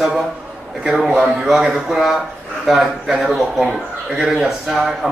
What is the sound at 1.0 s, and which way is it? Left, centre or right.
Speech, right.